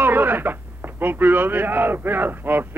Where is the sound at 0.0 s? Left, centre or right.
Right.